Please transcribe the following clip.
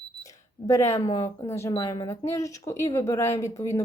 Беремо, нажимаємо на книжечку і вибираємо відповідну.